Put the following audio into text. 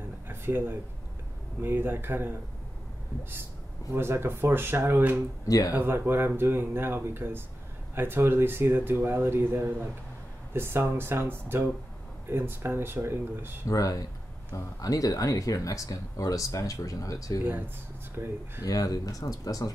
And I feel like maybe that kind of was like a foreshadowing of like what I'm doing now, because I totally see the duality there. Like the song sounds dope in Spanish or English. Right. I need to hear a Mexican or the Spanish version of it too. Yeah, it's great. Yeah, dude, that sounds.